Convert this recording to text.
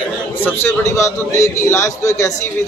सबसे बड़ी बात होती है कि इलाज तो एक ऐसी